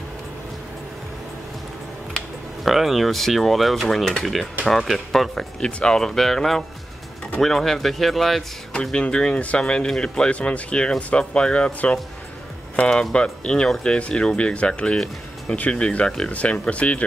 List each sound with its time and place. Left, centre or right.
2.6 s speech: centre
5.6 s speech: centre
8.9 s speech: centre
10.3 s speech: left
12.7 s speech: centre